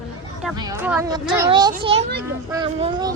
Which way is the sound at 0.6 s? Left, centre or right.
Centre.